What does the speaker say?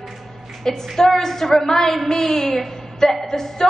It stirs to remind me that the